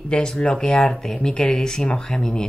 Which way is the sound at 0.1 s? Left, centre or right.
Left.